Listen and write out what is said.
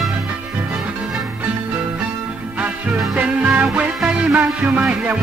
Azucena wetay shumaqlla.